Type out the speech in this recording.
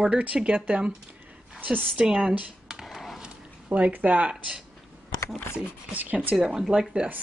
Order to get them to stand like that. Let's see, I just can't see that one, like this.